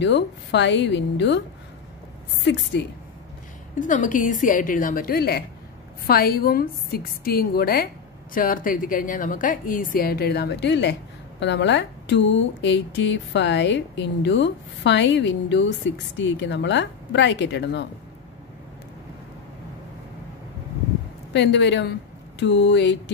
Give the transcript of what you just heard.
5 into 60. ഇത് നമുക്ക് easy ആയിട്ട് എഴുതാൻ പറ്റും അല്ലേ? 5ഉം 60ഉം കൂടെ ചേർത്ത് എഴുതി കഴിഞ്ഞാൽ നമുക്ക് ഈസി ആയിട്ട് എഴുതാൻ പറ്റും ഇല്ലേ? അപ്പോൾ നമ്മൾ 285 into 5 into 60ക്ക് നമ്മൾ ബ്രാക്കറ്റ് ഇടുന്നു. അപ്പോൾ എന്ത് വരും? 280.